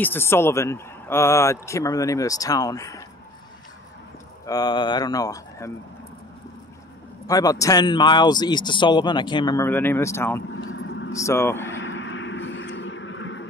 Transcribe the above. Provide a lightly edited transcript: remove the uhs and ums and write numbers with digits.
East of Sullivan. I can't remember the name of this town. I don't know. I'm probably about 10 miles east of Sullivan. I can't remember the name of this town. So.